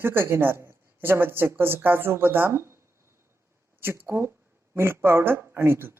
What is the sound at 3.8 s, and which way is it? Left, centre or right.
A woman's voice, right.